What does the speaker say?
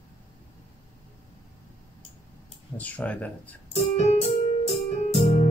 Let's try that.